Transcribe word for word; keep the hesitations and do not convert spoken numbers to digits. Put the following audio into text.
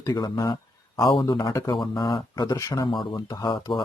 ಕೃತಿಗಳನ್ನ, ಆ ಒಂದು ನಾಟಕವನ್ನ ಪ್ರದರ್ಶನ ಮಾಡುವಂತಹ ಅಥವಾ.